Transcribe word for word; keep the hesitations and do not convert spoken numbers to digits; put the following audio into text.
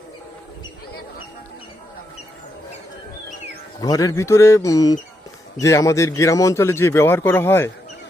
ঘরের ভিতরে উম, যে আমাদের গ্রাম অঞ্চলে যে ব্যবহার করা হয়।